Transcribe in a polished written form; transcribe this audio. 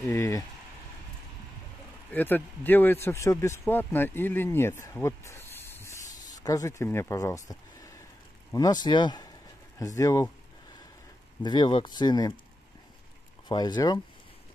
И это делается все бесплатно или нет? Вот скажите мне, пожалуйста. У нас я сделал две вакцины Pfizer.